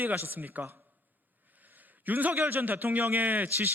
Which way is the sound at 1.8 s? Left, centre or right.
Right.